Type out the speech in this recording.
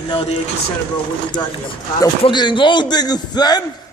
No, they're concerned about what you got in your pocket. The fucking gold digger, son.